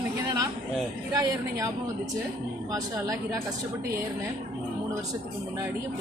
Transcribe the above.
எனக்கு என்னன்னா ஹிரா ஏறின ஞாபகம் வந்துச்சு. மாஷா அல்லாஹ், ஹிரா கஷ்டப்பட்டு ஏறினேன் 3 வருஷத்துக்கு முன்னாடி.